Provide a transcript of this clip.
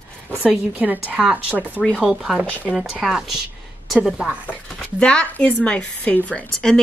So you can attach like 3-hole punch and attach to the back. That is my favorite. And